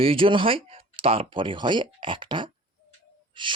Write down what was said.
প্রয়োজন হয়, তারপরে হয় একটা।